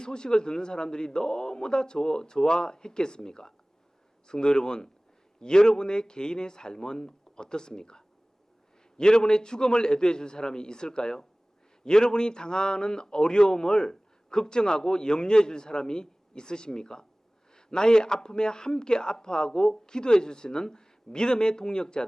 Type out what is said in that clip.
소식을 듣는 사람들이 너무나 좋아했겠습니까? 성도 여러분, 여러분의 개인의 삶은 어떻습니까? 여러분의 죽음을 애도해 줄 사람이 있을까요? 여러분이 당하는 어려움을 걱정하고 염려해 줄 사람이 있으십니까? 나의 아픔에 함께 아파하고 기도해 줄 수 있는 믿음의 동역자.